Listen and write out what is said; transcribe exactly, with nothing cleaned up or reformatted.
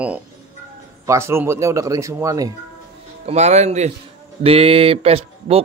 Pas rumputnya udah kering semua nih. Kemarin di di Facebook.